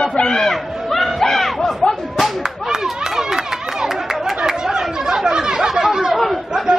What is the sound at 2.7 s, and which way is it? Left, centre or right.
Chatter, centre.